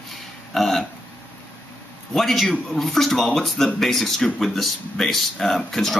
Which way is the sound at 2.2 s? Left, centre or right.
Centre.